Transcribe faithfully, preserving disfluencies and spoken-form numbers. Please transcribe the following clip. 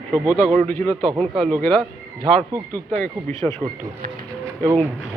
সভ্যতা গড়ে উঠেছিল, তখনকার লোকেরা ঝাড়ফুঁক তুকতাকে খুব বিশ্বাস করতো এবং।